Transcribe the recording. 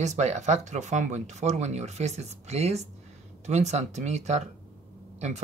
By a factor of 1.4 when your face is placed 20 cm in.